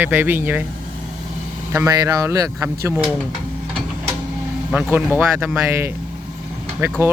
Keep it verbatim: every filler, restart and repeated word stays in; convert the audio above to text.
ไม่ไปวิ่งใช่ไหม ทำไมเราเลือกทำชั่วโมง บางคนบอกว่าทำไม แมคโคร